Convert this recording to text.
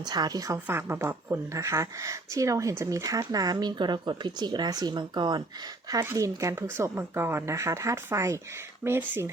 เช้าที่เขาฝากมาบอกคุณนะคะ ที่เราเห็นจะมีธาตุน้ำมีนกรกฎพิจิกราศีมังกรธาตุดินกันพฤษภมังกรนะคะธาตุไฟเมษสิงห์